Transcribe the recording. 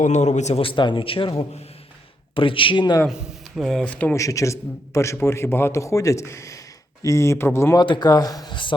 Воно робиться в останню чергу. Причина в тому, що через перші поверхи багато ходять, і проблематика.